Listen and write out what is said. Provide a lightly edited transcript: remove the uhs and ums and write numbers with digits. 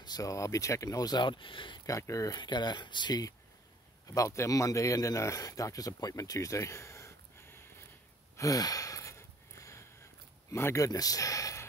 So I'll be checking those out. Doctor, gotta see about them Monday, and then a doctor's appointment Tuesday. My goodness.